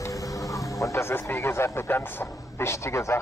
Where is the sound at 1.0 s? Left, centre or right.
Left.